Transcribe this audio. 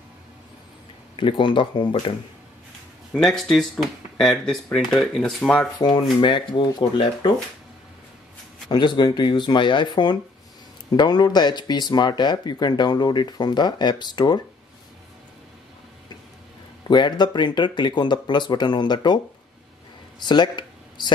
Click on the home button. Next is to add this printer in a smartphone, MacBook or laptop. I'm just going to use my iPhone. Download the HP Smart app. You can download it from the App Store. To add the printer, click on the plus button on the top. Select